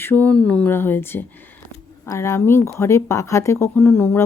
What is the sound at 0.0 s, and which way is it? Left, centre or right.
Speech, left.